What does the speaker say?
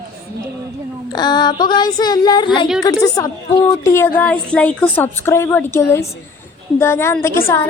അപ്പോൾ ഗൈസ്, എല്ലാവരും ലൈക്ക് അടിച്ച് സപ്പോർട്ട് ചെയ്യുക guys. Like subscribe അടിക്കുക ഗൈസ്. എന്താ ഞാൻ എന്തൊക്കെ സാധനം.